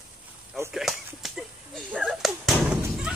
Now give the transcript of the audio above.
Okay.